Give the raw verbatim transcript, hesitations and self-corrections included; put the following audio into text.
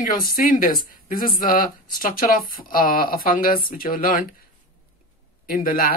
You have seen this. This is the structure of uh, a fungus which you have learned in the lab.